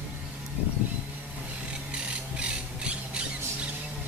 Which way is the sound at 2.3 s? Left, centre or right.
Centre.